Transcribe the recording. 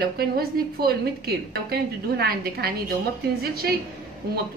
لو كان وزنك فوق ال 100 كيلو، لو كانت الدهون عندك عنيدة وما بتنزلش.